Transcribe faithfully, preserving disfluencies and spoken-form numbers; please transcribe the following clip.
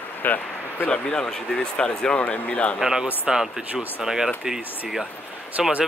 Eh, quella a Milano ci deve stare, se no non è Milano. È una costante, giusta, una caratteristica. Insomma, sei